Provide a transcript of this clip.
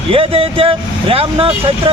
ఏదైతే రామ్నాథ్.